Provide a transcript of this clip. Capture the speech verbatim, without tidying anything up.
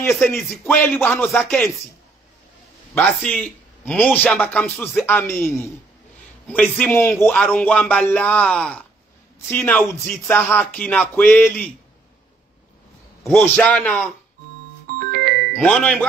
Yesenizi kweli bwahano za kensi. Basi mujamba kamsuze amini. Mwezi Mungu arongwamba la tina udzitsa haki na kweli. Hojana mwono imbwa.